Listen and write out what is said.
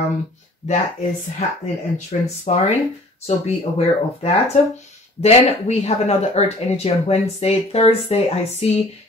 That is happening and transpiring. So be aware of that. Then we have another earth energy on Wednesday. Thursday, I see